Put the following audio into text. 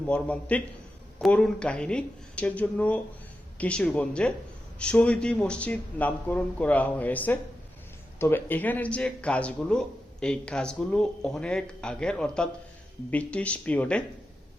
মর্মান্তিক করুণ কাহিনী। সেজন্য কিশোরগঞ্জে শহীদি মসজিদ নামকরণ করা হয়েছে। তবে এখানের যে কাজগুলো, এই কাজগুলো অনেক আগের, অর্থাৎ ব্রিটিশ পিরিয়ডে।